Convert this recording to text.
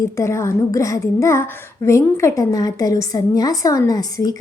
ತೀರ್ಥರ ಅನುಗ್ರಹದಿಂದ ವೆಂಕಟನಾಥರು ಸನ್ಯಾಸವನ್ನು.